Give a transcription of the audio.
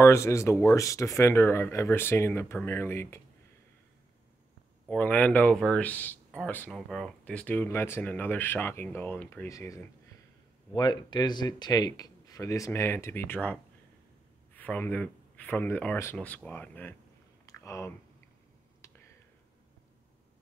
Lars is the worst defender I've ever seen in the Premier League. Orlando versus Arsenal, bro. This dude lets in another shocking goal in preseason. What does it take for this man to be dropped from the Arsenal squad, man?